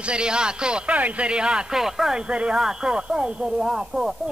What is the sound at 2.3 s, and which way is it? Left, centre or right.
Speech, right.